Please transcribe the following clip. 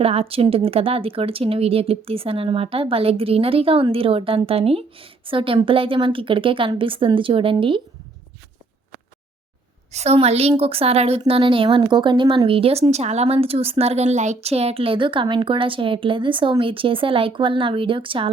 ఇక్కడ ఆర్చ్ ఉంటుంది కదా, అది కూడా చిన్న వీడియో క్లిప్ తీసాను అనమాట. భలే గ్రీనరీగా ఉంది రోడ్ అంతాని. సో టెంపుల్ అయితే మనకి ఇక్కడికే కనిపిస్తుంది చూడండి. సో మళ్ళీ ఇంకొకసారి అడుగుతున్నానని ఏమనుకోకండి, మన వీడియోస్ని చాలామంది చూస్తున్నారు కానీ లైక్ చేయట్లేదు, కమెంట్ కూడా చేయట్లేదు. సో మీరు చేసే లైక్ వల్ల నా వీడియోకి చాలా